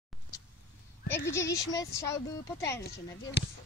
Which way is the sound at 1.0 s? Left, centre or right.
Centre.